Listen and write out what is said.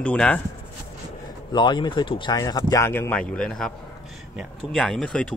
ดูนะ ล้อยังไม่เคยถูกใช้นะครับ ยางยังใหม่อยู่เลยนะครับ เนี่ยทุกอย่างยังไม่เคยถูก